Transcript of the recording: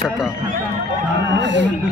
छक्का।